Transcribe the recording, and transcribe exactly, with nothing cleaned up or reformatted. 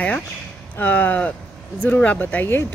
आया, ज़रूर आप बताइए।